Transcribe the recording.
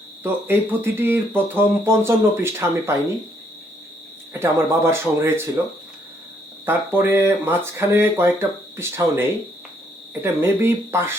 তো এই পুঁথিটির প্রথম 55 পৃষ্ঠা আমি পাইনি, এটা আমার বাবার সংগ্রহে ছিল। তারপরে মাঝখানে কয়েকটা পৃষ্ঠাও নেই। এটা মেবি